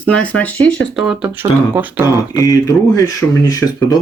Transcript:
Найсмачніше з того, що ти коштував. Так. І друге, що мені ще сподобалося,